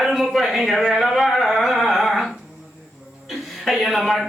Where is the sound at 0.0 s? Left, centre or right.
Centre.